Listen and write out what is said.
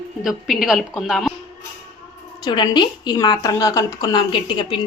పిండి కలుపుకుందాము. చూడండి, ఈ మాత్రంగా కలుపుకున్నాం గట్టిగా పిండి.